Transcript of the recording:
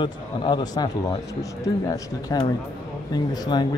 And other satellites which do actually carry English language.